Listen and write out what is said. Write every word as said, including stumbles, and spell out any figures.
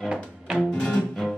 (no speech)